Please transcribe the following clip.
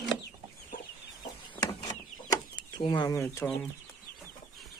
Tu mamy tą.